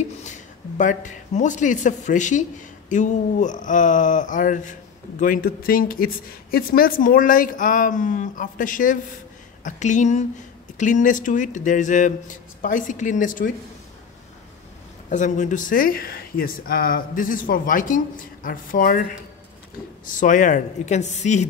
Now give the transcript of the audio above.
But mostly it's a freshy. You are going to think it smells more like aftershave, a cleanness to it. There is a spicy cleanness to it, as I'm going to say. Yes, this is for Viking. And for Sawyer, you can see.